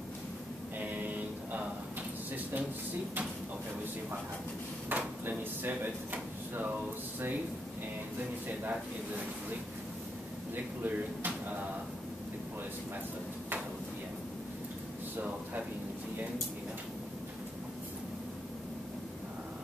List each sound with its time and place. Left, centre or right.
0.7 s music: right
4.8 s speech: right
10.5 s speech: right